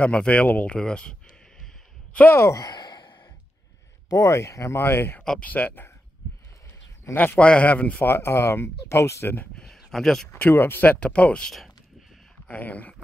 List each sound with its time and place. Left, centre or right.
0.0 s speech: centre
2.5 s sigh: left
4.1 s speech: left
7.2 s speech: left
9.8 s speech: centre
10.5 s speech: left